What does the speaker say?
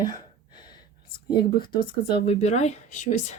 Якби хто сказав, вибирай щось.